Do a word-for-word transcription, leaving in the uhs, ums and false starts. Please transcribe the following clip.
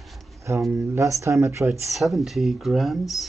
Um, last time I tried seventy grams.